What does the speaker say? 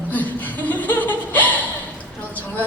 그런 장면.